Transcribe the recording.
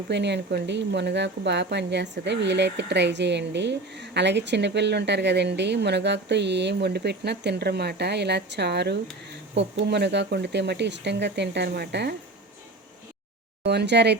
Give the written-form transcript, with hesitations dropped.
అయిపోయినాయి అనుకోండి, మునగాకు బాగా పనిచేస్తుంది. వీలైతే ట్రై చేయండి. అలాగే చిన్నపిల్లలు ఉంటారు కదండి, మునగాకుతో ఏం వండి పెట్టినా తినరన్నమాట. ఇలా చారు పప్పు మునగాకు వండితే మట్టి ఇష్టంగా తింటారన్నమాట. చారు అయితే.